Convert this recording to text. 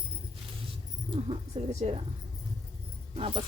Silk చీర.